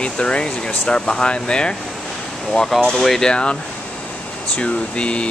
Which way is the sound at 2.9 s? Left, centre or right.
Centre.